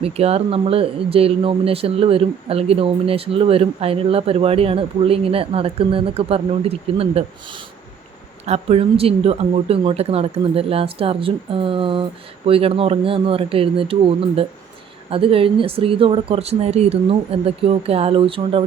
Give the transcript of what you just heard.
മിക്കവാറും നമ്മൾ ജയിൽ നോമിനേഷനിൽ വരും, അല്ലെങ്കിൽ നോമിനേഷനിൽ വരും, അതിനുള്ള പരിപാടിയാണ് പുള്ളി ഇങ്ങനെ നടക്കുന്നതെന്നൊക്കെ പറഞ്ഞുകൊണ്ടിരിക്കുന്നുണ്ട്. അപ്പോഴും ജിൻഡോ അങ്ങോട്ടും ഇങ്ങോട്ടൊക്കെ നടക്കുന്നുണ്ട്. ലാസ്റ്റ് അർജുൻ പോയി കിടന്ന് ഉറങ്ങുക എന്ന് പറഞ്ഞിട്ട് എഴുന്നേറ്റ് പോകുന്നുണ്ട്. അത് കഴിഞ്ഞ് ശ്രീതു അവിടെ കുറച്ച് നേരം ഇരുന്നു, എന്തൊക്കെയോ ഒക്കെ ആലോചിച്ചുകൊണ്ട് അവിടെ.